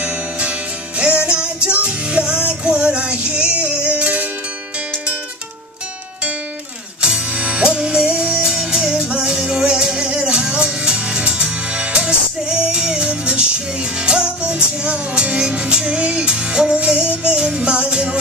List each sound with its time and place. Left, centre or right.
0.0 s music: right
7.0 s music: right
7.2 s music: right